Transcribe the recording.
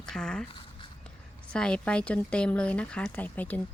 คะ ใส่ไปจนเต็มเลยนะคะ ใส่ไปจน